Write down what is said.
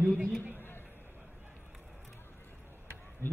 Minuti.